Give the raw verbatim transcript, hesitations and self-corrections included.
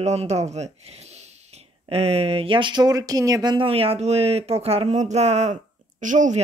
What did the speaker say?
lądowy. Jaszczurki nie będą jadły pokarmu dla żółwia.